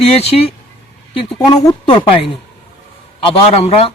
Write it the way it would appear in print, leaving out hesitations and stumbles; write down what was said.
দিয়েছি, কিন্তু কোনো উত্তর পাইনি। আবার আমরা।